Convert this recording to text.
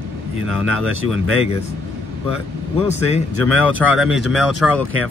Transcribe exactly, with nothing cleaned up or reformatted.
You know, not unless you in Vegas. But we'll see. Jermell Charlo, that means Jermell Charlo can't.